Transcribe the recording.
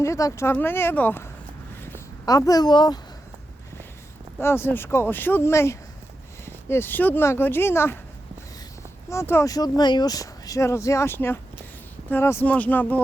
Tak czarne niebo. A było. Teraz już koło 7. Jest 7. godzina. No to o 7 już się rozjaśnia. Teraz można było.